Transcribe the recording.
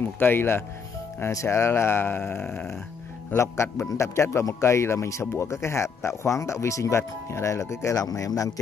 Một cây là sẽ là lọc cặt bẩn tạp chất, và một cây là mình sẽ bủa các cái hạt tạo khoáng, tạo vi sinh vật. Ở đây là cái cây lọc này em đang.